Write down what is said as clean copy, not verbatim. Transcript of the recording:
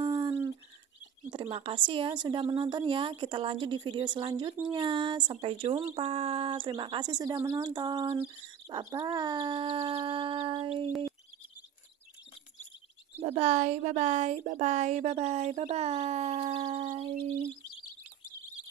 Terima kasih ya sudah menonton ya. Kita lanjut di video selanjutnya. Sampai jumpa. Terima kasih sudah menonton. Bye-bye. Bye-bye, bye-bye, bye-bye, bye-bye, bye-bye.